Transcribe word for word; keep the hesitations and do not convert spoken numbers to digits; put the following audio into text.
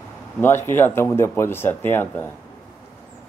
Nós que já estamos depois dos setenta,